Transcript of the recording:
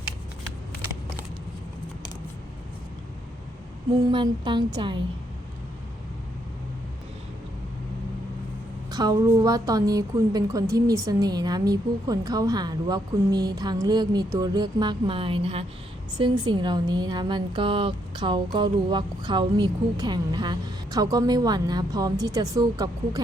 มุ่งมั่นตั้งใจ เขารู้ว่าตอนนี้คุณเป็นคนที่มีเสน่ห์นะ มีผู้คนเข้าหาหรือว่าคุณมีทางเลือกมีตัวเลือกมากมายนะคะ ซึ่งสิ่งเหล่านี้นะคะมันก็เขาก็รู้ว่าเขามีคู่แข่งนะคะ เขาก็ไม่หวั่นนะ พร้อมที่จะสู้กับคู่แข่ง